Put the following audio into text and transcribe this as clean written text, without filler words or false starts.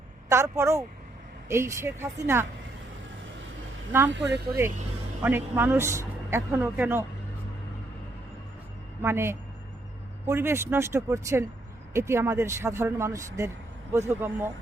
তারপরেও এই শেখ হাসিনা নাম করে করে অনেক মানুষ এখনও কেন মানে পরিবেশ নষ্ট করছেন, এটি আমাদের সাধারণ মানুষদের বোধগম্য।